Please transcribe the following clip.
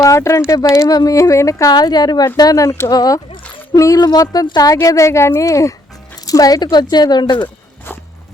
Water అంటే భయం mummy, ఏమైనా కాలు జారి పడ్డాను అనుకో నీళ్ళు మొత్తం తాగేదే కానీ బయటకు వచ్చేది ఉండదు.